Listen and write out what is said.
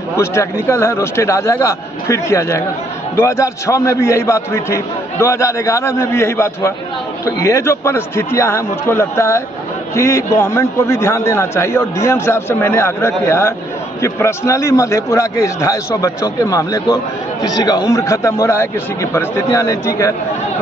कुछ टेक्निकल है, रोस्टेड आ जाएगा, फिर किया जाएगा। 2006 में भी यही बात हुई थी, 2011 में भी यही बात हुआ। तो ये जो परिस्थितियां हैं, मुझको लगता है कि गवर्नमेंट को भी ध्यान देना चाहिए। और डीएम साहब से मैंने आग्रह किया है कि पर्सनली मधेपुरा के इस 250 बच्चों के मामले को, किसी का उम्र खत्म हो रहा है, किसी की परिस्थितियां नहीं ठीक है।